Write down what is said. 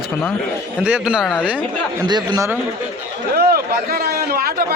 తెలుసుకుందాం. ఎంత చెప్తున్నారు అన్న అది? ఎంత చెప్తున్నారు?